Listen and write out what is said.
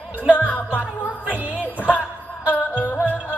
หน้าบัดสีชะเออเออเอ